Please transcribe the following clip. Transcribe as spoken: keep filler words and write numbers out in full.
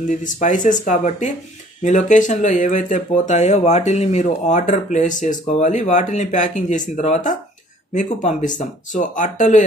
ఇది స్పైసెస్ కాబట్టి మీ లొకేషన్లో ఏవైతే పోతాయో వాటిల్ని మీరు ఆర్డర్ ప్లేస్ చేసుకోవాలి. వాటిల్ని ప్యాకింగ్ చేసిన తర్వాత మీకు పంపిస్తాం. సో అట్టలు.